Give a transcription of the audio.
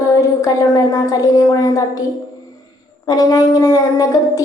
ഒരു കല്ലുണ്ടായിരുന്നു, ആ കല്ലിനെയും കൂടെ ഞാൻ തട്ടി. അങ്ങനെ ഞാൻ ഇങ്ങനെ നികത്തി.